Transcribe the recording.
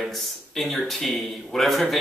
In your tea, whatever it may